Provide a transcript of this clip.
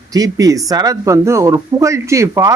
DP Sarath வந்து ஒரு புகழ்ச்சி.